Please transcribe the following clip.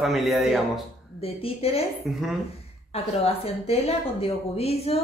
Familia, digamos. De títeres, acrobacia en tela con Diego Cubillo.